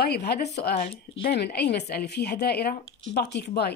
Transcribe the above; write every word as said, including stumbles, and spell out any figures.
طيب، هذا السؤال دائما أي مسألة فيها دائرة بعطيك pi.